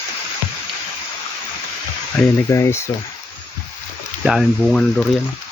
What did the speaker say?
Ayan na guys, so daming bunga ng durian.